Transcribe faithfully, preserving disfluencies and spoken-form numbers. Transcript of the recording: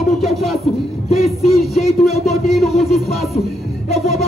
Como que eu faço? Desse jeito eu domino os espaços. Eu vou.